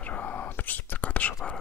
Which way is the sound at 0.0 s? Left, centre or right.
Left.